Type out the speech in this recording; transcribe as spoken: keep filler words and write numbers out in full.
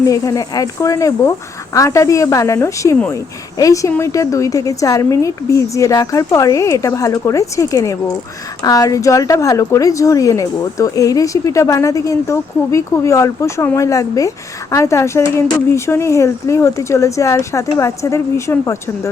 আমি এখানে অ্যাড করে নেব আটা দিয়ে বানানো সিমুই। এই সিমুইটা দুই থেকে চার মিনিট ভিজিয়ে রাখার পরে এটা ভালো করে ছেঁকে নেব আর জলটা ভালো করে ঝরিয়ে নেব। তো এই রেসিপিটা বানাতে কিন্তু খুবই খুবই অল্প সময় লাগবে আর তার সাথে কিন্তু ভীষণই হেলদি হতে চলেছে আর সাথে বাচ্চাদের ভীষণ পছন্দ।